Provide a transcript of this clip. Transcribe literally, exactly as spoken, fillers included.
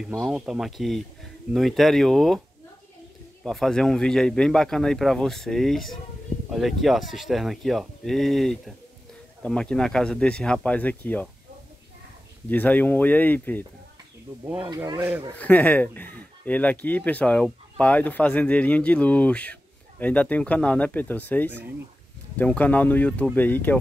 Irmão, estamos aqui no interior para fazer um vídeo aí bem bacana aí para vocês. Olha aqui, ó, a cisterna aqui, ó. Eita. Estamos aqui na casa desse rapaz aqui, ó. Diz aí um oi aí, Pedro. Tudo bom, galera? Ele aqui, pessoal, é o pai do fazendeirinho de luxo. Ainda tem um canal, né, Pedro? Vocês? Tem. Tem um canal no YouTube aí que é o